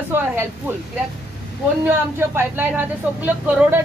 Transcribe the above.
So helpful, कित्याक पोन्न्यो आमच्यो pipeline आहा ते सगल्यो करोडो.